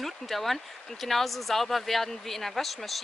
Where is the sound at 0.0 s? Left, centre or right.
Centre.